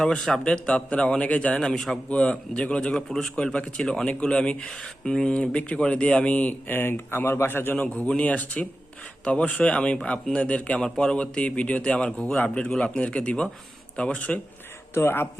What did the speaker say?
সর্বশেষ আপডেট। তো আপনারা অনেকেই জানেন আমি সব যেগুলো যেগুলো পুরুষ কোয়েল পাখি ছিল অনেকগুলো আমি বিক্রি করে দিয়ে আমি আমার বাসার জন্য ঘুঘু নিয়ে আসছি। তো অবশ্যই আমি আপনাদেরকে আমার পরবর্তী ভিডিওতে আমার ঘুঘুর আপডেটগুলো আপনাদেরকে দিব। তো অবশ্যই তো।